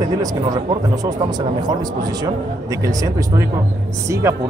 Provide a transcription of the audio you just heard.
Pedirles que nos reporten, nosotros estamos en la mejor disposición de que el centro histórico siga por